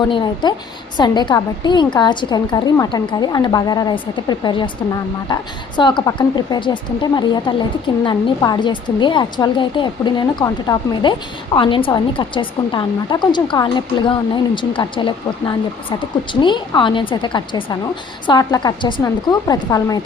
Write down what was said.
నేనైతే సండే కాబట్టి ఇంకా chicken curry, mutton curry and bagara rice అయితే ప్రిపేర్ చేస్తున్నాను అనమాట. సో ఒక పక్కన ప్రిపేర్ చేస్తుంటే మరి తల్లి అయితే కింద అన్నీ పాడు చేస్తుంది. యాక్చువల్గా అయితే ఎప్పుడు నేను కౌంటర్ టాప్ మీదే ఆనియన్స్ అవన్నీ కట్ చేసుకుంటాను అనమాట. కొంచెం కాలు నొప్పులుగా ఉన్నాయి, నుంచి కట్ చేయలేకపోతున్నా అని చెప్పేసి అయితే కూర్చుని ఆనియన్స్ అయితే కట్ చేశాను. సో అట్లా కట్ చేసినందుకు ప్రతిఫలం అయితే.